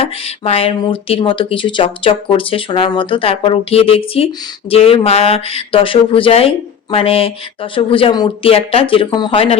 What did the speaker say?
মায়ের মূর্তির মতো কিছু চকচক করছে সোনার মতো। তারপর উঠিয়ে দেখছি যে মা দশভুজায়, মানে দশভুজা মূর্তি একটা যেরকম হয় না।